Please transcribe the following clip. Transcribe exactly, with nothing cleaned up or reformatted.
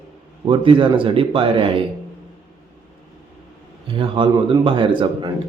वरती जाण्यासाठी पायऱ्या आहे. ह्या हॉलमधून बाहेरचा फ्रंट.